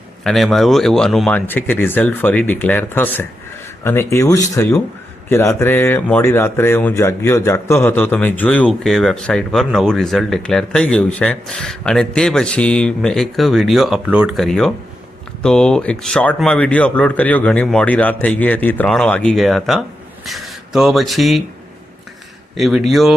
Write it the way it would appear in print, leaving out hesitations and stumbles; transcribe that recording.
અને મારું એવું અનુમાન છે કે રિઝલ્ટ ફરી ડિક્લેર થશે. અને એવું જ થયું કે રાત્રે, મોડી રાત્રે હું જાગતો હતો તો મેં જોયું કે વેબસાઇટ પર નવું રિઝલ્ટ ડિક્લેર થઈ ગયું છે. અને તે પછી મેં એક વિડીયો અપલોડ કર્યો. તો એક શોર્ટમાં વિડીયો અપલોડ કર્યો. ઘણી મોડી રાત થઈ ગઈ હતી, 3 વાગી ગયા હતા. તો પછી એ વિડીયો.